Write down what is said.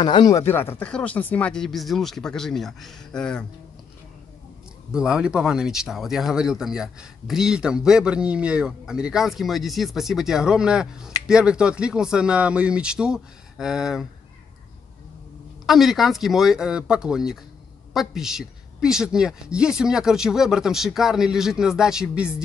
А ну, оператор, ты хорош там снимать эти безделушки, покажи меня. Была у Липована мечта. Вот я говорил там, я гриль, там, Вебер не имею. Американский мой одессит, спасибо тебе огромное. Первый, кто откликнулся на мою мечту, американский мой поклонник, подписчик. Пишет мне, есть у меня, короче, Вебер там шикарный, лежит на сдаче без